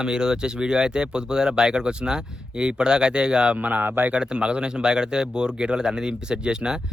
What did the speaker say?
ఈరోజు వచ్చేసి వీడియో అయితే పొద్దు పొద్దుల బైక్ కాడికి వచ్చిన. ఇప్పటిదాకా అయితే ఇక మన బైక్ అయితే మగతో నేసిన బైక్ అయితే బోర్ గేట్ వాళ్ళ అన్ని దింపి సెట్ చేసిన.